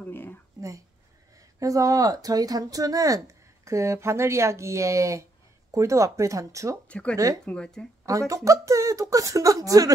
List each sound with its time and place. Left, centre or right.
0.0 s whispering: left
0.6 s a sound: right
1.6 s speech: right
6.9 s speech: centre
8.0 s speech: right